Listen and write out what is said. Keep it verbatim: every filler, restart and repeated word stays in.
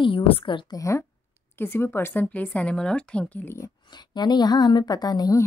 Use करते हैं किसी भी person, place, animal और थिंग के लिए। यानी यहाँ हमें पता नहीं।